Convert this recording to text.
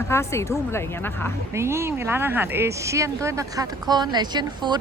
นะคะ4 ทุ่มอะไรอย่างเงี้ยนะคะ นี่มีร้านอาหาร Asian ด้วยนะคะทุกคน Asian food.